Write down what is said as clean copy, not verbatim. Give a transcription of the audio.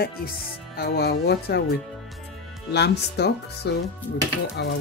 Is our water with lamb stock, so we pour our